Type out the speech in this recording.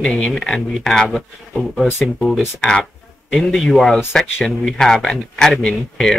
Name, and we have a simple this app. In the URL section, we have an admin here.